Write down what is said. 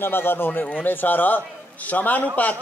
गर्नुहुनेछ र समानुपातिक।